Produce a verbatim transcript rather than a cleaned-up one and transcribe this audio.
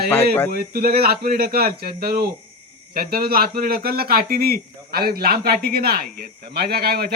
ए, बोय, तू लगेच आतमध्ये ढकल शंतनू. शंतनू, तू आतमध्ये ढकल ना काठीनी. अरे, लांब काठी घे ना. माझ्या काय मजा.